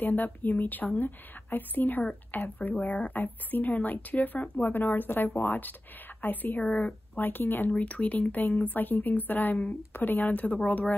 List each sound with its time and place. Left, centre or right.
0.0 s speech: left
7.2 s speech: left
7.8 s speech: left